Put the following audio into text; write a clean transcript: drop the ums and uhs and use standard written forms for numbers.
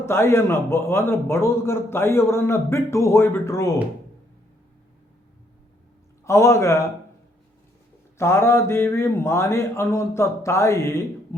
ತಾಯಿಯನ್ನು, ಅಂದ್ರೆ ಬಡೋದ್ಕರ್ ತಾಯಿಯವರನ್ನು ಬಿಟ್ಟು ಹೋಗಿಬಿಟ್ರು. ಆವಾಗ ತಾರಾದೇವಿ ಮಾನೆ ಅನ್ನುವಂಥ ತಾಯಿ.